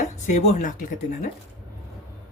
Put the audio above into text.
ಸೇಬು ಹಣ್ಣು ಹಾಕ್ಲಿಕತ್ತೀನಿ ನಾನು.